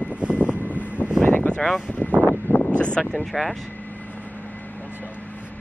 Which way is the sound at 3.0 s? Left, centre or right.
Centre.